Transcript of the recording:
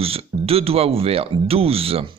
Deux doigts ouverts, 12.